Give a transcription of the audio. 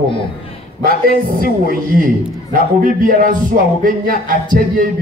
Wɔn ma ɛnsi wɔn yie, na obi biara nso a wɔbɛnya akyɛdeɛ yi bi.